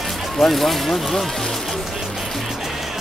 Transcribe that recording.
Vamos, vamos, vamos, vamos.